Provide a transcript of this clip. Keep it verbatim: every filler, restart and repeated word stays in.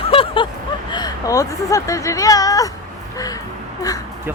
어디서 샀대 줄이야?